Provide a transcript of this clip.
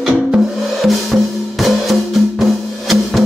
(no speech)